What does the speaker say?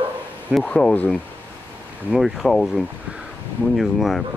Нойхаузен. Нойхаузен. Ну, не знаю.